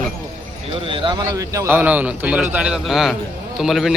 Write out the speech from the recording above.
అవునవును, తుమ్మల తుమ్మల.